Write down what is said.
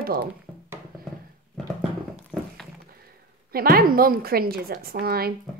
Like, my mum cringes at slime.